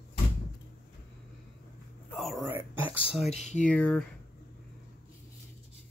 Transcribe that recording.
All right, back side here.